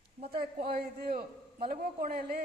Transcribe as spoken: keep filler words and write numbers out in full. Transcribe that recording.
ಮತ್ತು ಇದು ಮಲಗುವ ಕೋಣೆಯಲ್ಲಿ.